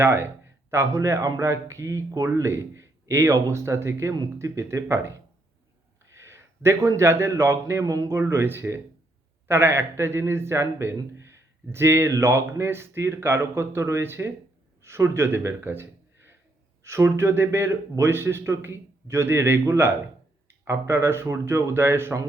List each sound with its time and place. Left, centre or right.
0.0 s a man's voice: right